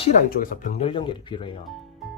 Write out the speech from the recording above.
C라인 쪽에서 병렬 연결이 필요해요.